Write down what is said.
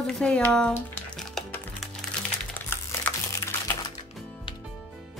주세요.